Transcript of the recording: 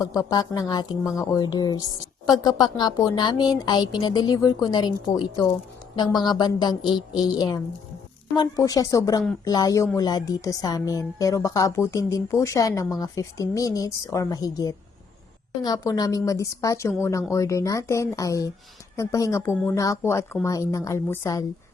Pagpapak ng ating mga orders. Pagkapak nga po namin ay pinadeliver ko na rin po ito ng mga bandang 8 a.m. Naman po siya sobrang layo mula dito sa amin, pero baka abutin din po siya ng mga 15 minutes or mahigit. Nga po naming madispatch yung unang order natin ay nagpahinga po muna ako at kumain ng almusal.